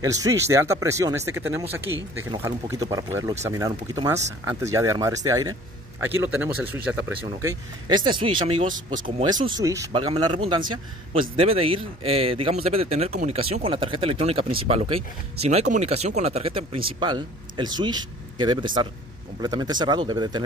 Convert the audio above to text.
El switch de alta presión, este que tenemos aquí, déjenlo jalar un poquito para poderlo examinar un poquito más antes ya de armar este aire. Aquí lo tenemos, el switch de alta presión, ¿ok? Este switch, amigos, pues como es un switch, válgame la redundancia, pues debe de ir, digamos, debe de tener comunicación con la tarjeta electrónica principal, ¿ok? Si no hay comunicación con la tarjeta principal, el switch, que debe de estar completamente cerrado, debe de tener